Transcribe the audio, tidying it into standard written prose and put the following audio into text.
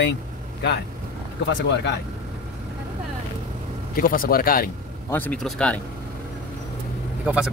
Hein? Karen, o que eu faço agora, Karen? O que eu faço agora, Karen? Onde você me trouxe, Karen? O que eu faço agora?